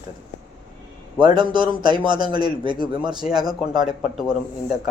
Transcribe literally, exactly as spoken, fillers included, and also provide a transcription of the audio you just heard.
வருடந்தோறும் தை மாதங்களில் வெகு விமர்சையாக கொண்டாடப்பட்டு வரும் இந்த.